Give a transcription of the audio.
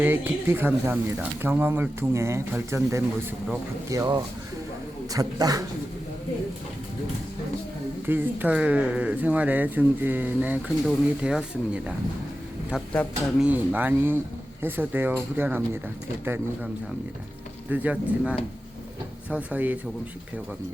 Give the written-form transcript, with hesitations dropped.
깊이 감사합니다. 경험을 통해 발전된 모습으로 바뀌어졌다. 디지털 생활의 증진에 큰 도움이 되었습니다. 답답함이 많이 해소되어 후련합니다. 대단히 감사합니다. 늦었지만 서서히 조금씩 배워갑니다.